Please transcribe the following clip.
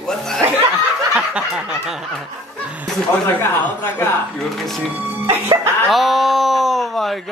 Otra acá, otra acá. Yo creo que sí. Oh my.